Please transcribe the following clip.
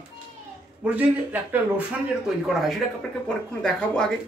বোরোজিল একটা লোশন যেটা তৈরি করা হয় সেটা আপনাকে পরেক্ষণ দেখাবো। আগে।